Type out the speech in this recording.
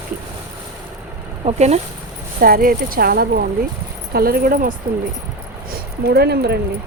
ఓకేనా? శారీ అయితే చాలా బాగుంది, కలర్ కూడా వస్తుంది. మూడో నెంబర్ అండి.